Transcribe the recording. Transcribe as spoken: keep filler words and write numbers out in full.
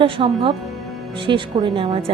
সম্ভব শেষ করে নেওয়া যায়।